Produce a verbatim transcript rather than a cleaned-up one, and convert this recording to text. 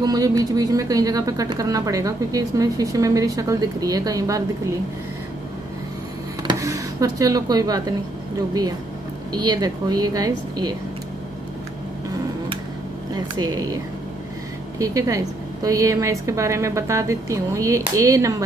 मुझे बीच बीच में कई जगह पे कट करना पड़ेगा क्योंकि इसमें शीशे में मेरी शक्ल दिख रही है, कई बार दिख ली, पर चलो कोई बात नहीं, जो भी है। ये देखो ये गाइस, ये ऐसे है ये, ठीक है गाइस। तो ये मैं इसके बारे में बता देती हूँ। ये ए नंबर।